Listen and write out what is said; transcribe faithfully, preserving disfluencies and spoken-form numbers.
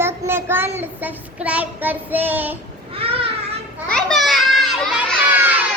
બ્લોગને કોણ સબસ્ક્રાઇબ કરશે? Bye bye.